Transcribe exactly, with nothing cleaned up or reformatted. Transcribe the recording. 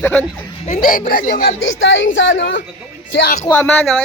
Hindi, Brad, yung artista yung sa ano, si Aquaman, oh.